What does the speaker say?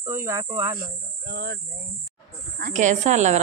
सोई को हाल होएगा। और नहीं। कैसा लग रहा?